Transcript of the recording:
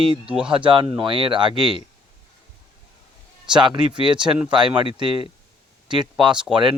2009-এর আগে চাকরি পেয়েছেন প্রাইমারিতে, টেট পাস করেন।